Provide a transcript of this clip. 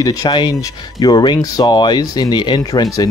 To change your ring size in the entrance and